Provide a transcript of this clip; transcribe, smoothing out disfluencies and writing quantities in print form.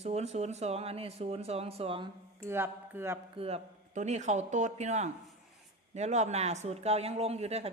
002 อันนี้ 022 เกือบเกือบเกือบ ตัวนี้เข้าโต๊ดพี่น้อง เดี๋ยวรอบหน้าสูตรเก่ายังลงอยู่ด้วยค่ะ